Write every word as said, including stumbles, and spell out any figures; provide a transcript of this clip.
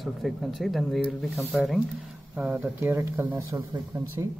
Frequency. Then we will be comparing uh, the theoretical natural frequency.